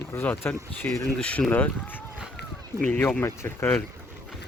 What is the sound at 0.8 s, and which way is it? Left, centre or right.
Speech, left.